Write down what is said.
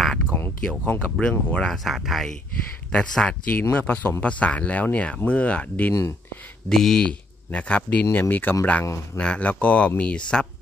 สตร์ของเกี่ยวข้องกับเรื่องโหราศาสตร์ไทย แต่ศาสตร์จีนเมื่อผสมผสานแล้วเนี่ยเมื่อดิน ดีนะครับ ดินเนี่ยมีกำลังนะแล้วก็มีทรัพย์